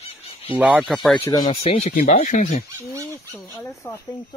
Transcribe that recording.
O lago com a parte da nascente aqui embaixo, né? Isso, olha só, tem.